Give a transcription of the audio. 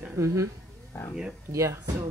Mm-hmm. Wow. Yep. Yeah. So.